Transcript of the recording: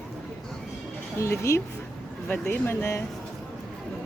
Львів, веди мене.